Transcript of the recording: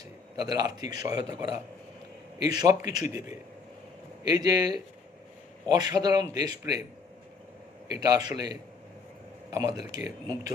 তাদের আর্থিক সহায়তা করা, এই সব কিছুই দেবে। এই যে অসাধারণ দেশপ্রেম, এটা আসলে আমাদেরকে মুগ্ধ।